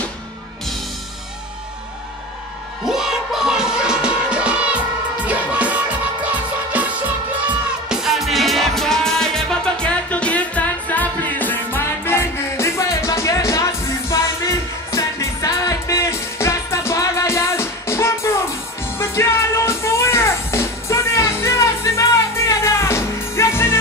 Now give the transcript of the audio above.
One more time! Give a round of applause for Joshua Clark! And if I ever forget to give thanks, please remind me. If I ever get lost, please find me. Stand beside me. Rastafari, boom boom. I can't lose my way. To the birthday, dog. You see the